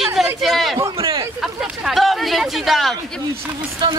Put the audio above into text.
Widzę cię! Umrę! Apteczka! Dobrze ci tak! Się zostanę.